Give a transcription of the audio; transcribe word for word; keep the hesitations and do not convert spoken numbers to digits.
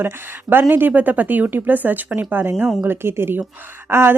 பரணி தீபத்தை பற்றி யூடியூப்பில் சர்ச் பண்ணி பாருங்கள், உங்களுக்கே தெரியும். அது.